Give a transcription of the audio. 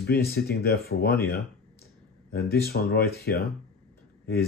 Been sitting there for 1 year, and this one right here is